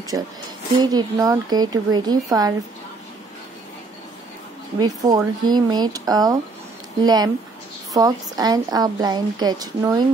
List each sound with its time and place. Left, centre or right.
0.1 s a woman's voice: centre
4.7 s a woman's voice: centre